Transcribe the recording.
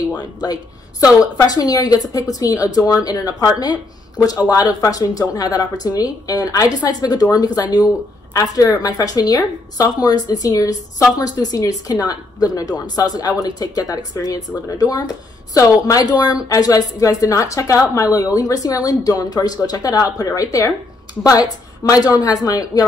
One. Like, so freshman year, you get to pick between a dorm and an apartment, which a lot of freshmen don't have that opportunity. And I decided to pick a dorm because I knew after my freshman year, sophomores through seniors cannot live in a dorm. So I was like, I want to get that experience and live in a dorm. So my dorm, as you guys did not check out my Loyola University Maryland dorm tour, you should go check that out. I'll put it right there. But my dorm has we have